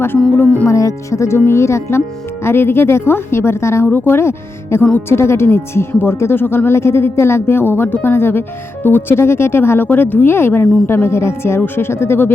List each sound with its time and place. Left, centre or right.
0.3 s speech: left
0.7 s speech: left
3.8 s speech: left